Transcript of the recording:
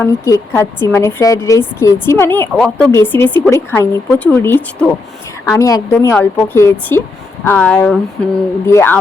আমি কেক খাচ্ছি, মানে ফ্রায়েড রাইস খেয়েছি, মানে অত বেশি বেশি করে খাইনি, প্রচুর রিচ তো, আমি একদমই অল্প খেয়েছি। আর দিয়ে।